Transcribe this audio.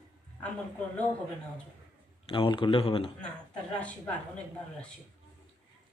আমল করলেও হবে না হুজুর। আমল করলে হবে না? না, তার রাশি ভালো, অনেক ভালো রাশি।